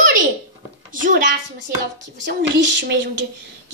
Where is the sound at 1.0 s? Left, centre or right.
Right.